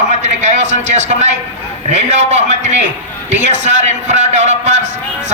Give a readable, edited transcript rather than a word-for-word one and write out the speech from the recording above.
బహుమతిని కైవసం చేసుకున్నాయి. రెండవ బహుమతిని TSR infra developers.